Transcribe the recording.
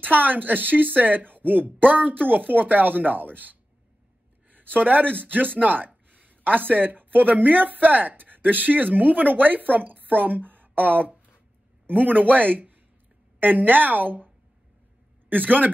Times, as she said, will burn through a $4,000. So that is just not. I said, for the mere fact that she is moving away from moving away and now is going to